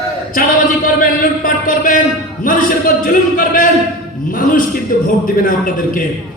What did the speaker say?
চাঁদাবাজি করবেন, লুটপাট করবেন, মানুষের উপর জুলুম করবেন, মানুষ কিন্তু ভোট দিবে না আপনাদেরকে।